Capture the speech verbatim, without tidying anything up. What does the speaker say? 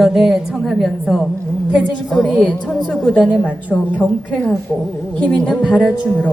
에 청하면서 태징소리 천수구단에 맞춰 경쾌하고 힘있는 바라춤으로.